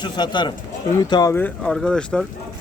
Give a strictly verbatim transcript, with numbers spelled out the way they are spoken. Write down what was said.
Satarım. Ümit abi arkadaşlar.